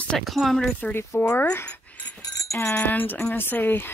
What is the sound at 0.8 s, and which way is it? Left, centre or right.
Speech, left.